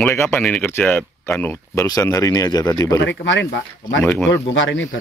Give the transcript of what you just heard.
Mulai kapan ini kerja anu? Barusan hari ini aja tadi baru. Kemarin, Pak. Kemarin jebol bongkar ini.